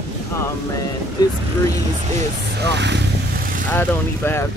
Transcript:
Oh man, this breeze is, I don't even have